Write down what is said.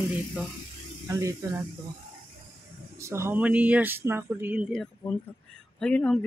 Dito. Andito na to. So, how many years na ako di hindi nakapunta. Ayun ang